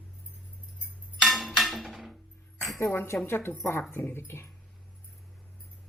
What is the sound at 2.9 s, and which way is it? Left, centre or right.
Speech, left.